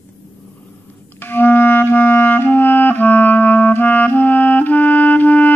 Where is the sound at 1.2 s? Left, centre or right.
Left.